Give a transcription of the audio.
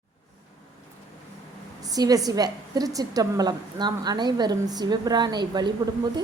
சிவ சிவ. திருச்சிற்றம்பலம். நாம் அனைவரும் சிவபிரானை வழிபடும்போது.